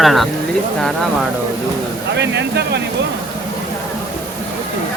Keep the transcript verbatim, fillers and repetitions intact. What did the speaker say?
ಇಲ್ಲಿ ಸ್ನಾನ ಮಾಡೋದು. ಅವೇ ನೆನ್ಸಲ್ವಾ ನೀವು?